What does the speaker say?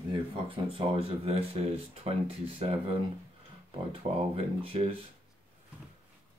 The approximate size of this is 27 by 12 inches.